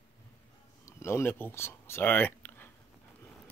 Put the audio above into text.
No nipples. Sorry.